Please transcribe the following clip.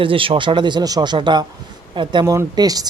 যে শশাটা দিয়েছিল, শশাটা তেমন টেস্ট।